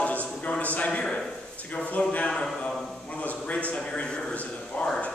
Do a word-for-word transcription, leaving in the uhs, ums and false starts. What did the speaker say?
Were going to Siberia to go float down a, um, one of those great Siberian rivers in a barge.